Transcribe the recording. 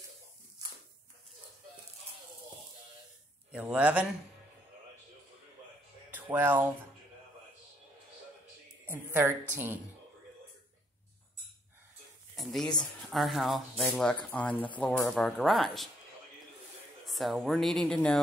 11, 12, and 13. And these are how they look on the floor of our garage. So we're needing to know.